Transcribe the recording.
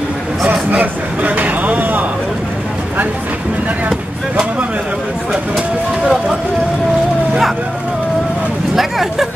Ja, is lekker.